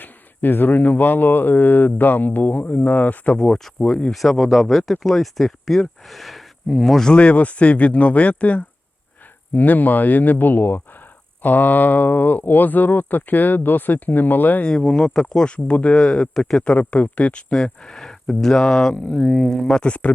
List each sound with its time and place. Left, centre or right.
0.0 s speech: left
3.2 s speech: centre
4.1 s speech: centre
7.1 s speech: left
14.6 s speech: centre
15.4 s speech: left
16.3 s speech: centre
16.6 s speech: left
17.5 s speech: centre
19.8 s speech: left